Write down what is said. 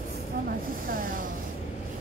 아, 맛있어요.